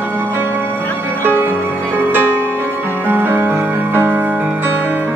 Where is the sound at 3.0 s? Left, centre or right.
Right.